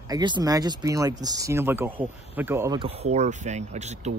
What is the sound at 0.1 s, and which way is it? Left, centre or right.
Speech, centre.